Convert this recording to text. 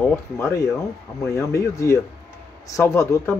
Norte, no Maranhão, amanhã, meio-dia. Salvador também.